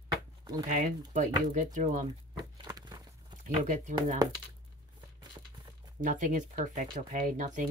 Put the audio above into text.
Okay? But you'll get through them. You'll get through them. Nothing is perfect, okay? Nothing.